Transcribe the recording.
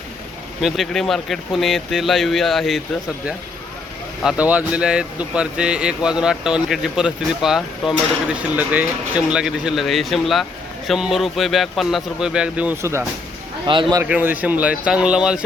मी टेकडी मार्केट पुणे येथे लाईव्ह आहे. इथं सध्या आता वाजलेले आहेत दुपारचे 1 वाजून 58. मार्केटची परिस्थिती पहा. टोमॅटो किती शिल्लक आहे, शिमला किती शिल्लक आहे. हे शिमला 100 रुपये बॅग, 50 रुपये बॅग देऊन सुद्धा आज मार्केटमध्ये शिमला आहे. चांगला माल.